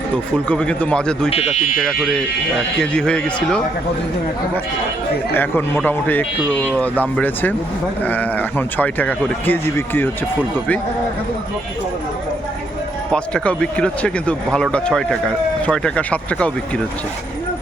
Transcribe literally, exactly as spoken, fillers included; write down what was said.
তো ফুলকপি কিন্তু মাঝে দুই টাকা তিন টাকা করে আহ, কেজি হয়ে গেছিল, এখন মোটামুটি একটু দাম বেড়েছে। আহ, এখন ছয় টাকা করে কেজি বিক্রি হচ্ছে ফুলকপি। পাঁচ টাকাও বিক্রি হচ্ছে, কিন্তু ভালোটা ছয় টাকা, ছয় টাকা সাত টাকাও বিক্রি হচ্ছে।